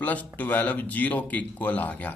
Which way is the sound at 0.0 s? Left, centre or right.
Left.